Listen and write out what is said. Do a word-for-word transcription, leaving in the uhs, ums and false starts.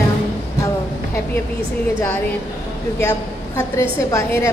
हम अब happy happy इसलिए जा रहे हैं क्योंकि अब ख़तरे से बाहर है।